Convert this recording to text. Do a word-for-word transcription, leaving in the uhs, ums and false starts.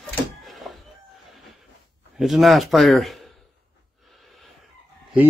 It's a nice pair. He